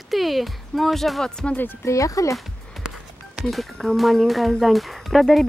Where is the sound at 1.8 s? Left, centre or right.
Left.